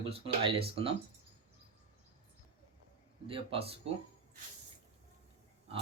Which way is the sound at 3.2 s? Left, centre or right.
Right.